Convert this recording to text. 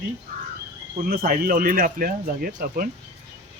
पूर्ण सायली लावलेली आहे आपल्या जागेत आपण.